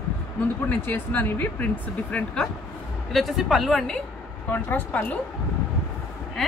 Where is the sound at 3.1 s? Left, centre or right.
Centre.